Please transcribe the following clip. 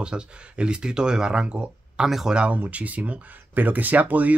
Cosas. El distrito de Barranco ha mejorado muchísimo, pero que se ha podido.